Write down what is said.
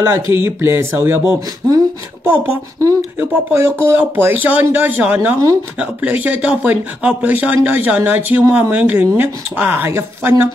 Lakhe yiblesser, uyabo. Papa, ipapa yakho yabhayisa ntazana, ablesha etafeni, ablesha ntazana, athi umama endlini ne. Ah, yafana.